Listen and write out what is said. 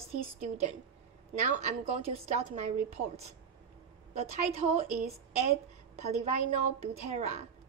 Student. Now I'm going to start my report. The title is Add Polyvinyl Butyral.